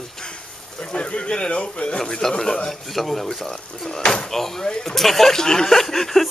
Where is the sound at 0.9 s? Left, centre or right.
Left.